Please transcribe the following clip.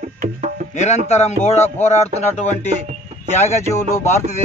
నిరంతరం పోరాడుతున్నటువంటి త్యాగజీవులు భారతదేశ.